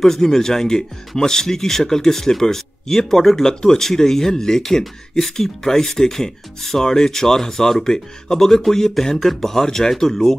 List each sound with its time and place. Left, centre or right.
0.0 s speech: centre
8.4 s speech: centre